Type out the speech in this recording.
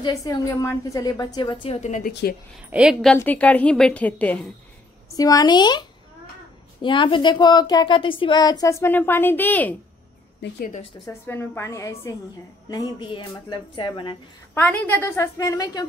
जैसे होंगे मान के चलिए बच्चे बच्चे होते ना। देखिए एक गलती कर ही बैठे हैं। शिवानी यहाँ पे देखो क्या कहते हैं, सस्पेन में पानी दी। देखिए दोस्तों सस्पेन में पानी ऐसे ही है, नहीं दिए है, मतलब चाय बनाए पानी दे दो सस्पेन में, क्योंकि।